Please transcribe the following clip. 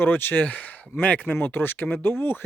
Коротше, мекнемо трошки медовухи.